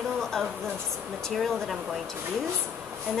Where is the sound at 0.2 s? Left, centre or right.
Centre.